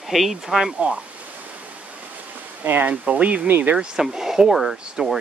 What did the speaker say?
Paid time off. And believe me, there's some horror stories.